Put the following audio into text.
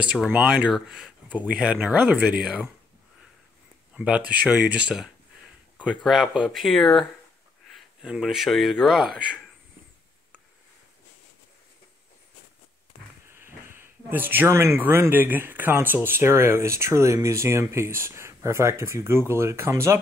Just a reminder of what we had in our other video. I'm about to show you just a quick wrap up here. And I'm going to show you the garage. This German Grundig console stereo is truly a museum piece. Matter of fact, if you Google it, it comes up.